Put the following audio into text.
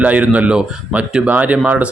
ായിരുന്നല്ലോ. മറ്റു ഭാര്യമാരുടെ.